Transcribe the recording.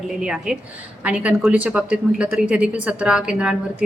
पडलेली आहेत. आणि कणकवलीच्या बाबतीत म्हटलं तर इथे देखील 17 केंद्रांवरती.